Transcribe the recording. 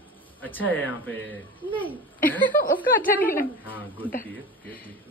अच्छा है यहाँ पे। नहीं। उसको अच्छा नहीं लगा। हाँ, गुड, पिए, पिए, पिए।